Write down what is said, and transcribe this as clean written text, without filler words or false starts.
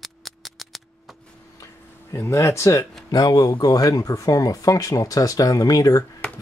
And that's it. Now we'll go ahead and perform a functional test on the meter.